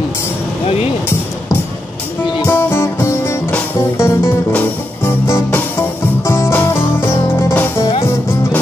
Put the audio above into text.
Lagi.